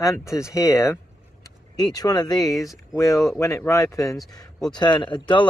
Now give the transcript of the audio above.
Anthers here, each one of these will, when it ripens, will turn a duller